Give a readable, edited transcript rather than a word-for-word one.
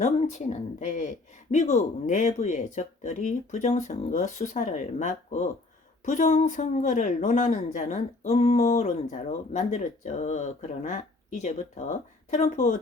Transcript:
넘치는데 미국 내부의 적들이 부정선거 수사를 막고 부정선거를 논하는 자는 음모론자로 만들었죠. 그러나 이제부터 트럼프